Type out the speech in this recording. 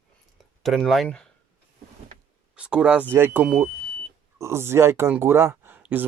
Trendline. Skóra z jaj kangura. Jest.